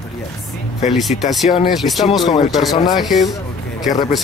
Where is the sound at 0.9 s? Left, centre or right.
Centre.